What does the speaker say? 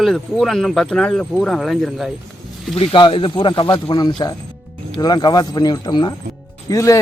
இது பூரா இன்னும் 10 நாளில் பூரா விளைஞ்சிருங்காய். இப்படி இதை பூரா கவாத்து பண்ணணும் சார். இதெல்லாம் கவாத்து பண்ணி விட்டோம்னா இதில்.